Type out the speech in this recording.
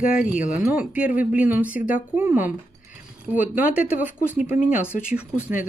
Горело. Но первый блин, он всегда комом. Вот, но от этого вкус не поменялся. Очень вкусный.